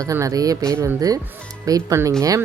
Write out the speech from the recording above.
நிறைய பேர் வந்து வெயிட் பண்ணிங்க.